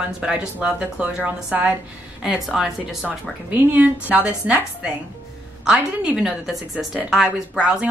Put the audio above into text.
Ones, but I just love the closure on the side, and it's honestly just so much more convenient. Now this next thing, I didn't even know that this existed. I was browsing.